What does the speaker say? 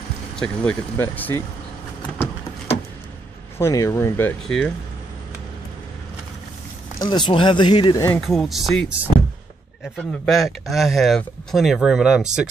Take a look at the back seat. Plenty of room back here. And this will have the heated and cooled seats. And from the back, I have plenty of room, and I'm 6